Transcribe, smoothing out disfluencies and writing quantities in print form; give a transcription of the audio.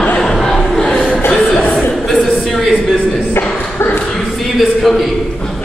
This is serious business. Do you see this cookie?